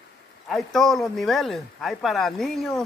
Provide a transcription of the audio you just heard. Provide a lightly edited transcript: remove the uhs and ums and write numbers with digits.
Hay todos los niveles, hay para niños.